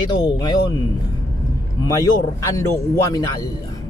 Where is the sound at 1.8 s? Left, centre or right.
Centre.